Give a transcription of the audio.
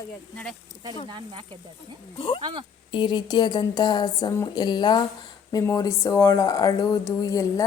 ನಡೆ ತಡಿ, ನಾನು ಮ್ಯಾಕ್ ಎದ್ದೇಳ್ತೀನಿ. ಈ ರೀತಿಯಾದಂತಹ ಎಲ್ಲ ಮೆಮೊರೀಸು, ಅವಳ ಅಳೋದು ಎಲ್ಲ.